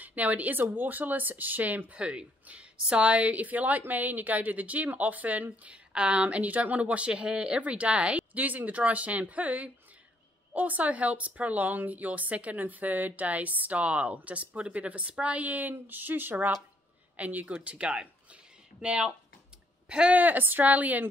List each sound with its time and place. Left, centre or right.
0.0 s speech: right